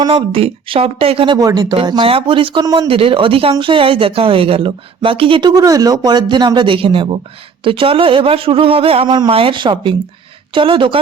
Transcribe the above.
অবধি সবটা এখানে বর্ণিত আছে। মায়াপুর ইস্কন মন্দিরের অধিকাংশই আজ দেখা হয়ে গেল, বাকি যেটুকু রইলো পরের দিন আমরা দেখে নেব। তো চলো এবার শুরু হবে আমার মায়ের শপিং। চলো দোকান।